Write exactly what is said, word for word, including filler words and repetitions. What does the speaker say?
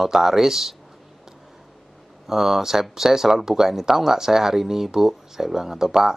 Notaris. Uh, saya, saya selalu buka ini, tahu nggak saya hari ini Ibu, saya bilang, atau Pak,